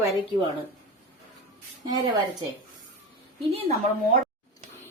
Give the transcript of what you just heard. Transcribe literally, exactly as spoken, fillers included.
വരയ്ക്കുവാണ്. നേരെ വരച്ചേ. ഇനി നമ്മൾ മോ.